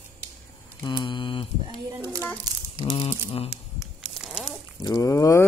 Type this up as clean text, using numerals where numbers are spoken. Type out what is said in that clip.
Duh.